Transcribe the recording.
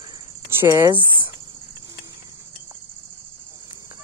Chairs.